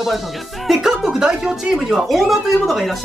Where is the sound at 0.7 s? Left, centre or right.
Centre.